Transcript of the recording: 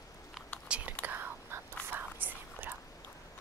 Circa un anno fa, mi sembra.